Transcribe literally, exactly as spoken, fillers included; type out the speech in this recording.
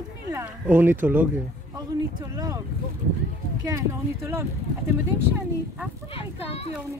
מילה. אורניתולוגיה. אורניתולוג. כן, אורניתולוג. אתם יודעים שאני אף פעם לא הכרתי אורניתולוג.